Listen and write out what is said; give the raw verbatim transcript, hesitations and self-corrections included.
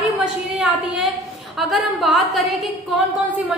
मशीनें आती हैं। अगर हम बात करें कि कौन कौन सी।